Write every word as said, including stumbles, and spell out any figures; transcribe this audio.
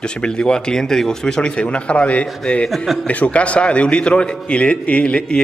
Yo siempre le digo al cliente, digo, usted visualice una jarra de, de, de su casa, de un litro, y, le, y, le, y